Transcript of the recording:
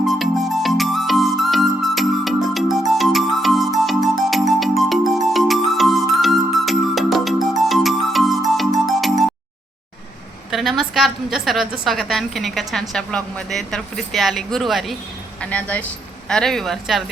तर नमस्कार, तुमच्या सर्वांचं स्वागत आहे आणखीन एका छानशा ब्लॉगमध्ये. तर प्रीती आली गुरुवारी आणि आज आहे रविवार, 4.